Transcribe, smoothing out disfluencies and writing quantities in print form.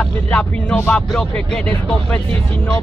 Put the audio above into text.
Mi rap innova, bro, que quieres competir si no.